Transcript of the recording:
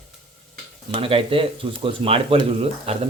మనకైతే చూసుకోవచ్చు, మాడిపోలేదు చూడు అర్థం.